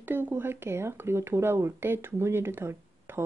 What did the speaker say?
뜨고 할게요. 그리고 돌아올 때 두 무늬를 더